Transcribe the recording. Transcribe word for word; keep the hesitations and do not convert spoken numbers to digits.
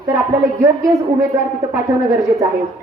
तर आपल्याला योग्य उमेदवार तिथं पाठवणं गरजेचं आहे.